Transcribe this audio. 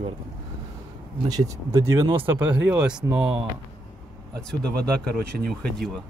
Значит, до 90 прогрелась, но отсюда вода, короче, не уходила.